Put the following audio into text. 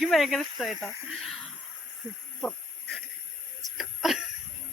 എനിക്ക് ഭയങ്കര ഇഷ്ടമായിട്ടോ. സൂപ്പർ.